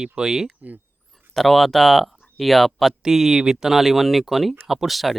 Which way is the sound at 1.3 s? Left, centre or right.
Centre.